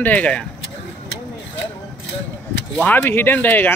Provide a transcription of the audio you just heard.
रहेगा यहाँ, वहाँ भी हिडन रहेगा।